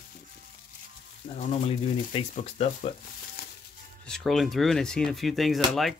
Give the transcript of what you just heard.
I don't normally do any Facebook stuff, but just scrolling through and I seen a few things that I liked.